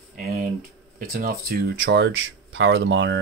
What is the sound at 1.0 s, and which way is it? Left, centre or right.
Speech, right.